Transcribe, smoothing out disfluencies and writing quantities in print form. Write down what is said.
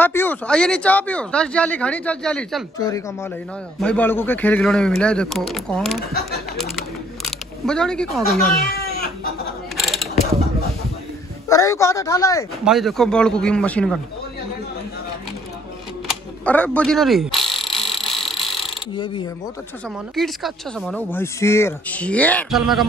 पीयूष आइए नीचे आओ पीयूष, 10 जाली खानी, 10 जाली चल। चोरी का माल है ना यार। भाई बालकों के खेल खिलौने भी मिला है, देखो कहाँ बजाने की कहाँ गई यार। अरे ये कहाँ था ठाला है भाई, देखो बालकों की मशीन गन। अरे बजी ना रही, ये भी है, बहुत अच्छा सामान है, किड्स का अच्छा सामान है। ओ भाई शेर शेर चल मैं।